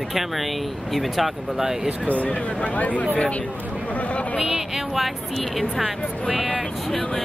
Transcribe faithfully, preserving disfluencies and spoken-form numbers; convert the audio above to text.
The camera ain't even talking, but like, it's cool. You feel me? We in N Y C in Times Square, chilling.